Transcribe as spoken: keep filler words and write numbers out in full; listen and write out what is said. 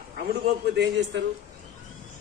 అమ్ముడు పోకపోతే ఏం చేస్తారు?